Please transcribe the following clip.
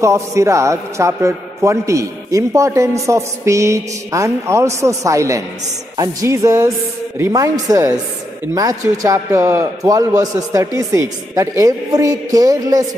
Of Sirach chapter 20, importance of speech and also silence. And Jesus reminds us in Matthew chapter 12 verses 36 that every careless